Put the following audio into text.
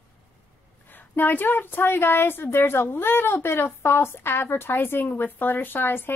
Now I do have to tell you guys, there's a little bit of false advertising with Fluttershy's